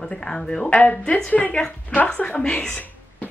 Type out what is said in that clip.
Wat ik aan wil. Dit vind ik echt prachtig amazing.